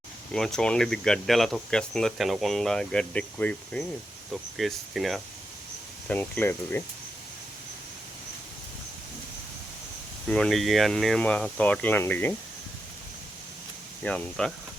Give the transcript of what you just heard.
ఇంకో చూడండి, ఇది గడ్డి ఎలా తొక్కేస్తుందో తినకుండా, గడ్డి ఎక్కువైపోయి తొక్కేసి తినట్లేదు ఇది. ఇంకోండి, ఇవన్నీ మా తోటలండి ఇవంతా.